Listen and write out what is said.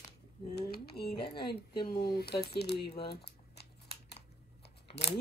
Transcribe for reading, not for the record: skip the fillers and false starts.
うん、いらないってもう菓子類は。何？